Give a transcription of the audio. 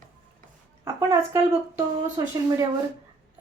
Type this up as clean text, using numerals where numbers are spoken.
आपण आजकाल बघतो सोशल मीडियावर.